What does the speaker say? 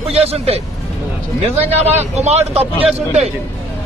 చేసుంటే, నిజంగా మా కుమారుడు తప్పు చేసుంటే.